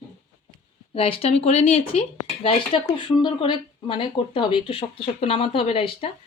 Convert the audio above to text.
রাইসটা আমি করে নিয়েছি। রাইসটা খুব সুন্দর করে মানে করতে হবে, একটু শক্ত শক্ত নামাতে হবে রাইসটা।